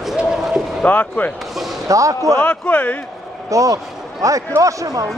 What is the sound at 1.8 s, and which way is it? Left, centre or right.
Speech, right.